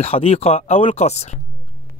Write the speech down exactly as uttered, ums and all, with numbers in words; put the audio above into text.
الحديقة أو القصر.